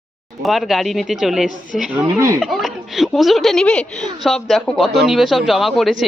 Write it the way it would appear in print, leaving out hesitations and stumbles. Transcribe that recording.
আবার গাড়ি নিতে চলে এসছে। ওটা নিবে? সব দেখো কত নিবে, সব জমা করেছে।